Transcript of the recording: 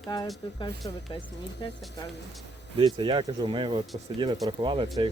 Каже, то каже, що ви каже, смієтеся, каже. Дивіться, я кажу, ми от посиділи, порахували, цей.